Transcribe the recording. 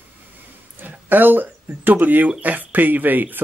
LWFPV.